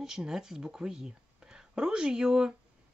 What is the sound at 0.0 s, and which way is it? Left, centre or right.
Speech, centre.